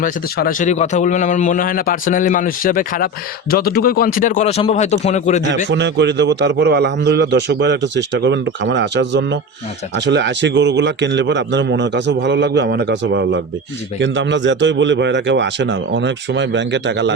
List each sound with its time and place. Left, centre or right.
0.0 s a man's voice: left
5.7 s a man's voice: right